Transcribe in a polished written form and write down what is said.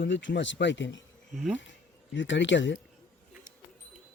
வந்து சும்மா சிப்பாய் தேனி. இது கடிக்காது.